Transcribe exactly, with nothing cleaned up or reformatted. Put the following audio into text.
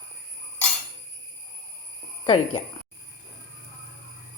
കഴിക്കാം.